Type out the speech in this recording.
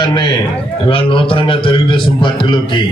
ఇవాళ నూతనంగా తెలుగుదేశం పార్టీలోకి.